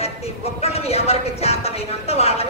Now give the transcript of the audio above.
ప్రతి ఒక్కళ్ళు ఎవరికి చేతనైనంత వాళ్ళని.